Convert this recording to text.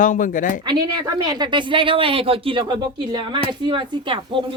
ລອງເບິ່ງກໍໄດ້. อันนี้เนี่ยก็แม่นตั้งแต่สิได้เขาไว้ให้ข่อยกินแล้วข่อยบ่กินแล้ว เอามาสิว่าสิกาบพงอย